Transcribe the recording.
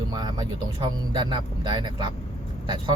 มาอยู่ตรงช่องด้านหน้าผมได้นะครับ แต่ช่อง